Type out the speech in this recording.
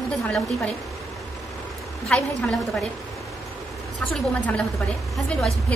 মধ্যে ঝামেলা হতেই পারে, ভাই ভাই ঝামেলা হতে পারে, শাশুড়ি বৌমার ঝামেলা হতে পারে, হাজব্যান্ড ওয়াইফের।